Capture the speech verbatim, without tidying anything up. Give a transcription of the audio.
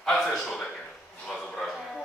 А це що таке? Два зображення.